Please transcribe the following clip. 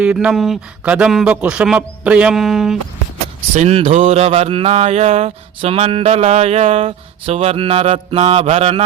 కదంబ కుసుమప్రియం సింధూరవర్ణాయ సుమండలాయ సువర్ణరత్నాభరణ.